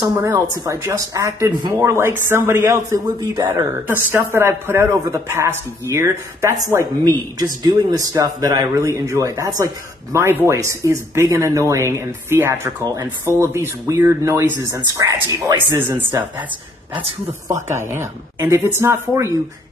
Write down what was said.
Someone else, if I just acted more like somebody else, it would be better. The stuff that I've put out over the past year, that's like me, just doing the stuff that I really enjoy. That's like, my voice is big and annoying and theatrical and full of these weird noises and scratchy voices and stuff. That's who the fuck I am. And if it's not for you,